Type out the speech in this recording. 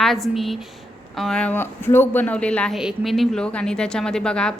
आज मी व्लोग बनवलेला आहे, एक मिनी व्लोग. आणि त्याच्यामध्ये बघा.